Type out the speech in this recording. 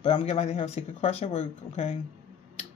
But I'm gonna get like the hair Secret Crush at work, okay?